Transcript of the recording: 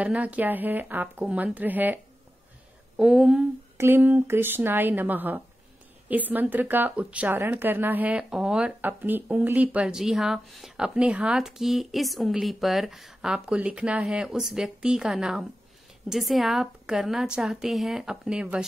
करना क्या है आपको? मंत्र है ओम क्लीं कृष्णाय नमः। इस मंत्र का उच्चारण करना है और अपनी उंगली पर, जी हाँ, अपने हाथ की इस उंगली पर आपको लिखना है उस व्यक्ति का नाम जिसे आप करना चाहते हैं अपने वश।